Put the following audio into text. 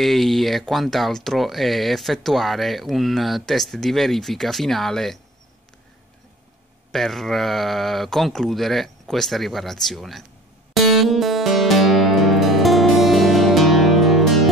E quant'altro e effettuare un test di verifica finale per concludere questa riparazione.